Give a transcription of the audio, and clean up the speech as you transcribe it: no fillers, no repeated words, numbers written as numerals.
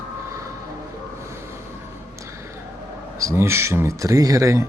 Zniščí mi 3 hry.